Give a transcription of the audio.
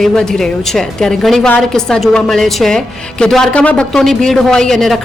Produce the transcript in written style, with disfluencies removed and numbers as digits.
વધી રહ્યો છે, ત્યારે ઘણીવાર કિસ્સા જોવા મળે છે કે દ્વારકામાં ભક્તોની ભીડ હોય અને.